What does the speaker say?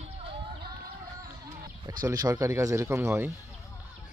Actually সরকারি কাজ এরকমই হয়।